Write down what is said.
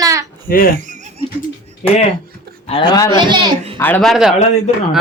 ಏ ಏ. ಅಳಬಾರ್ದು, ಅಳಬಾರ್ದು. ಅಳದಿದ್ರು ನಾವು.